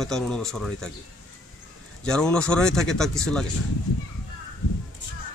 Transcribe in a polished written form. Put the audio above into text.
তার অনুসরণই থাকে, যার অনুসরণই থাকে তার কিছু লাগে না।